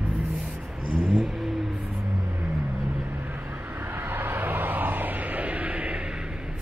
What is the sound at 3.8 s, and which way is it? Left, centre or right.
Vehicle, right.